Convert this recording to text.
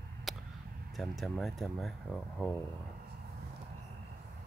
จำไหมจำไหมโอ้โห